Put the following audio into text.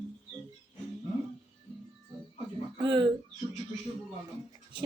Hadi bakalım. Şu çıkışı bulalım.